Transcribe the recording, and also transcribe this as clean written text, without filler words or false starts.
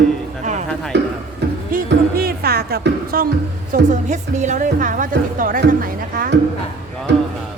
นันทท่าไทยนะครับ พี่คุณพี่ฝากกับช่องส่งเสริม HD เราด้วยค่ะ ว่าจะติดต่อได้ทางไหนนะคะ ก็